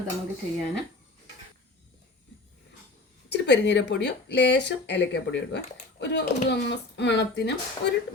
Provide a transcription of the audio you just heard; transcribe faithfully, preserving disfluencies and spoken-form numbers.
നമുക്ക് ചെയ്യാൻ ഇച്ചിരി പെരിഞ്ഞീരപ്പൊടിയോ ലേശം ഏലക്കാപ്പൊടിയോ ഇടുക. ഒരു മണത്തിനും ഒരു.